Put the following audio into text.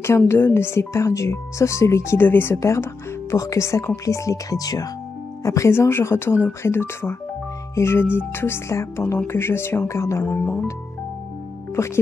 Aucun d'eux ne s'est perdu, sauf celui qui devait se perdre, pour que s'accomplisse l'Écriture. À présent, je retourne auprès de toi, et je dis tout cela pendant que je suis encore dans le monde, pour qu'ils